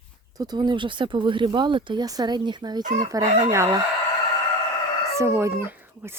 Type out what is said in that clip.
Тут вони вже все повигрібали, то я середніх навіть і не переганяла сьогодні. Ось.